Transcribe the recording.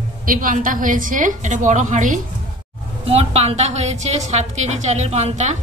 এই পান্তা হয়েছে, এটা বড় হাঁড়ি। মোট পান্তা হয়েছে 7 কেজি চালের পান্তা।